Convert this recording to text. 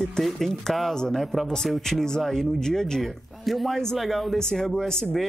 ter em casa, né, para você utilizar aí no dia a dia. E o mais legal desse hub USB